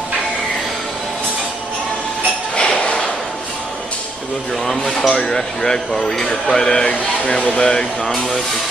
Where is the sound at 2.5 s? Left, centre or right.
Left.